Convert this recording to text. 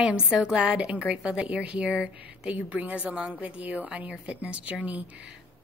I am so glad and grateful that you're here, that you bring us along with you on your fitness journey.